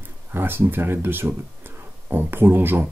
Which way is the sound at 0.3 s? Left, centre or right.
Right.